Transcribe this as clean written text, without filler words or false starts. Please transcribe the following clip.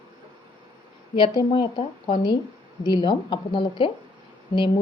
ইয়াতে মই এটা কণী দি ল'ম। আপোনালোকে নেমু।